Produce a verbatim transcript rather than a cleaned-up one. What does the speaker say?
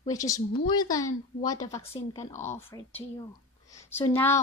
which is more than what the vaccine can offer to you. So now,